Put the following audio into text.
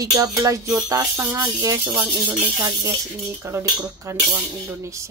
13,5 juta guys uang Indonesia guys, ini kalau dikuruskan uang Indonesia.